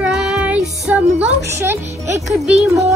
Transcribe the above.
Try some lotion. It could be more.